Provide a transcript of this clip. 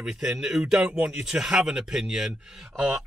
Everything, who don't want you to have an opinion, are